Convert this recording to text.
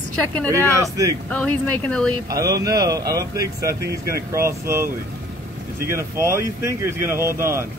Checking it out. What do you guys think? Oh, he's making the leap. I don't know. I don't think so. I think he's going to crawl slowly. Is he going to fall, you think, or is he going to hold on?